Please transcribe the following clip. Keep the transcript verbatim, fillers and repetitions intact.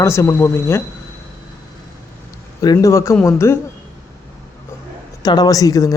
செம்மண் பூமிங்க. ரெண்டு பக்கம் வந்து தடவாசி இருக்குதுங்க.